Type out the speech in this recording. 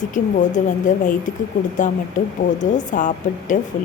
பசிக்கும்போது வந்து வயிற்றுக்கு கொடுத்தா மட்டும் போதும், சாப்பிட்டு.